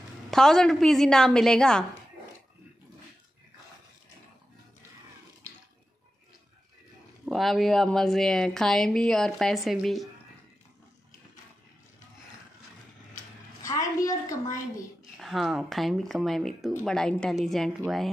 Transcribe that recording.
1000 rupees इनाम मिलेगा। वाह भी वाह, मज़े हैं, खाएं भी और पैसे भी। खाएं भी और कमाएं भी। हाँ, खाएं भी कमाएं भी। तू बड़ा इंटेलिजेंट हुआ है।